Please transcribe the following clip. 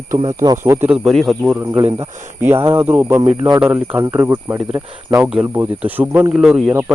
Match ನಾವು ಸೋತಿರೋದು ಬರೀ 13 ರನ್ಗಳಿಂದ. ಯಾರಾದರೂ ಒಬ್ಬ ಮಿಡ್ಲ್ ಆರ್ಡರಲ್ಲಿ ಕಾಂಟ್ರಿಬ್ಯೂಟ್ ಮಾಡಿದರೆ ನಾವು ಗೆಲ್ಬೋದಿತ್ತು. ಶುಭ್ಮನ್ ಗಿಲ್ ಅವರು ಏನಪ್ಪ.